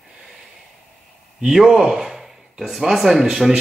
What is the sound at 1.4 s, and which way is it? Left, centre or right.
Speech, centre.